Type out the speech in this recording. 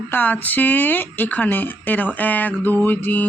আছে এখানে, এই দেখো 1 2 3।